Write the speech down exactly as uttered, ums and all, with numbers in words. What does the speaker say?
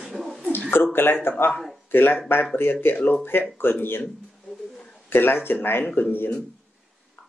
គ្រប់កិលេសទាំងអស់ កិលេសបែបរាគៈលោភៈក៏ញៀន កិលេសចំណែនក៏ញៀន។